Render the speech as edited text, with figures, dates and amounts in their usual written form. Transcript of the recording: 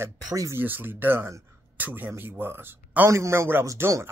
Had previously done to him he was. I don't even remember what I was doing.